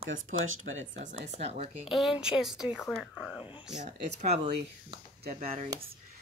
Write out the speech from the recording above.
Goes pushed, but it's not working. And she has three-quarter arms. Yeah, it's probably dead batteries.